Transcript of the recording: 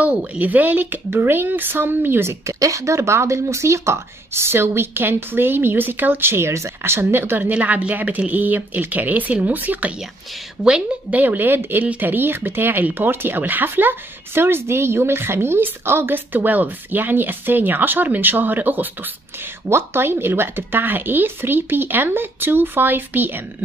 لذلك bring some music، احضر بعض الموسيقى، so we can play musical chairs، عشان نقدر نلعب لعبة الايه؟ الكراسي الموسيقية. When ده يا ولاد التاريخ بتاع ال party أو الحفلة. Thursday يوم الخميس، August 12 يعني 12 من شهر أغسطس. What time الوقت بتاعها إيه؟ 3 p.m. to 5 p.m.